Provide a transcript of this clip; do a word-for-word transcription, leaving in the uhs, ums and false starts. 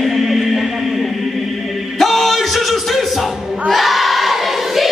Caixa Justiça! Caixa.